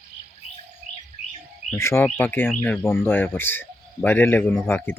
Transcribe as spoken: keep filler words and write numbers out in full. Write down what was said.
সব পাখি আপনার বন্ধ হয়ে পড়ছে, বাইরে কোনো পাখি।